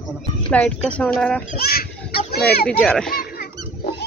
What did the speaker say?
Flight का sound आ रहा है, फ्लाइट भी जा रहा है।